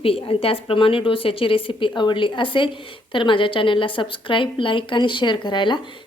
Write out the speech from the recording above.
आणि त्याचप्रमाणे डोस्याची रेसिपी आवडली असेल तर माझ्या चॅनलला सबस्क्राईब, लाईक आणि शेअर करायला.